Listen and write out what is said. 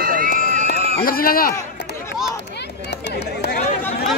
अंदर चला जा।